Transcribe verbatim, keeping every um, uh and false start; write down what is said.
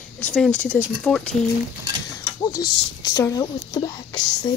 It's Vans two thousand fourteen. We'll just start out with the backs. They